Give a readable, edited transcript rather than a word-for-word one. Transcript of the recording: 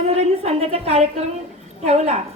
मनोरंजन संध्याचा कार्यक्रम ठेवला.